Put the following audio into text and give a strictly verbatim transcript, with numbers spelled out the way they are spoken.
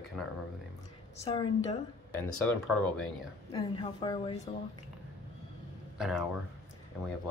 I cannot remember the name of. Saranda. In the southern part of Albania. And how far away is the walk? An hour, and we have